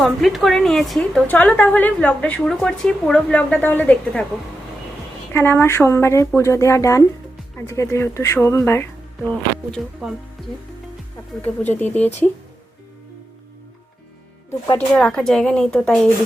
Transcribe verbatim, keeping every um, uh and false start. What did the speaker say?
Complete করে নিয়েছি। তো চলো তাহলে ব্লগটা শুরু করছি, পুরো ব্লগটা তাহলে দেখতে থাকো। এখানে আমার সোমবারের পুজো দেওয়া ডান। আজকে যেহেতু সোমবার, তো পুজো কমপ্লিট, ঠাকুরকে পুজো দিয়ে দিয়েছি। ধূপকাঠিটা রাখার জায়গা নেই, তো তাই এই।